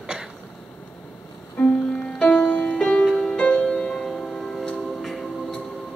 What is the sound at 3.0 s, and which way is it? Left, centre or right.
Music, centre.